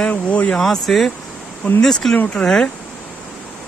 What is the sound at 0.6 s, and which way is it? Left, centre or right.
Speech, centre.